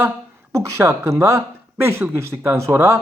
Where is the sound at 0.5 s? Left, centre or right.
Right.